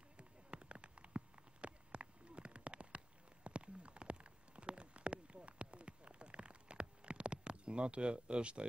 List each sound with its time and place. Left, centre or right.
0.2 s rain on surface: right
3.4 s clip-clop: right